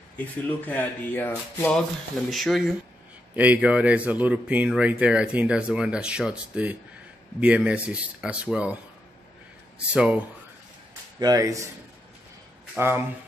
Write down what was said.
If you look at the plug, let me show you. There you go, there's a little pin right there. I think that's the one that shuts the BMS as well. So guys,